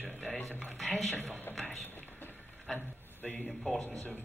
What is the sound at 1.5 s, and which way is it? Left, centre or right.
Speech, left.